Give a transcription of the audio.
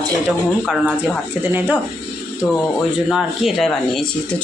আজকে এটা হোম, কারণ আজকে ভাত খেতে নেই তো, তো ওই জন্য আর কি এটাই বানিয়েছি। তো।